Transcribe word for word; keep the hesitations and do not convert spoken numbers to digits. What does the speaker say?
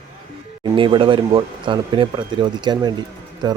പിന്നെ ഇവിടെ വരുമ്പോൾ തണുപ്പിനെ പ്രതിരോധിക്കാൻ വേണ്ടി.